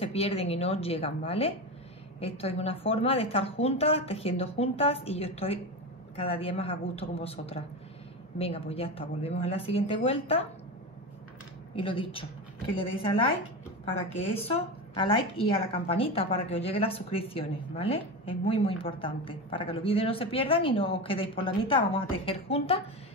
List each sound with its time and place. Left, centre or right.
0.0 s speech: left
11.7 s a woman's voice: centre